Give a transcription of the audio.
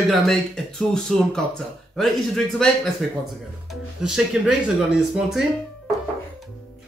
We're gonna make a too soon cocktail. Very easy drink to make. Let's make one together. So shaken drinks, we're gonna need a small tin.